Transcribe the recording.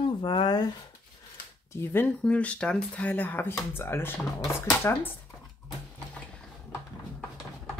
Weil die Windmühlstanzteile habe ich uns alle schon ausgestanzt.